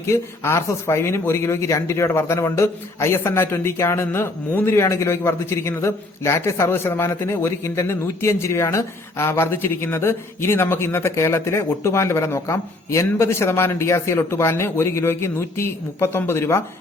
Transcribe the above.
RSS 5-നും ഒരു കിലോയ്ക്ക് 2 രൂപയുടെ വർധനവുണ്ട്. ISNR 20ക്കാണ് ഇന്ന് 3 രൂപയാണ് കിലോയ്ക്ക് വർദ്ധിച്ചിരിക്കുന്നത്. ലാറ്റക്സ് 60%-ന് ഒരു ക്വിന്റലിന് 105 രൂപയാണ് വർദ്ധിച്ചിരിക്കുന്നത്. ഇനി നമുക്ക് ഇന്നത്തെ കേരളത്തിലെ ഒട്ടുപാലിന്റെ വില നോക്കാം. 80% DRCL ഒട്ടുപാലിന് ഒരു കിലോയ്ക്ക് 139 രൂപ.